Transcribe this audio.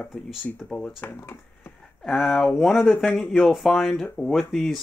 That you seat the bullets in. One other thing that you'll find with these